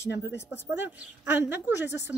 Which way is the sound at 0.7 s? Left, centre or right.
Right.